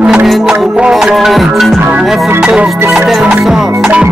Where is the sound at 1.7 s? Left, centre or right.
Right.